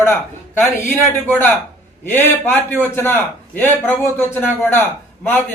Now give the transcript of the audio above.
కూడా కానీ ఈనాటికి కూడా ఏ పార్టీ వచ్చినా ఏ ప్రభుత్వం వచ్చినా కూడా మాకు.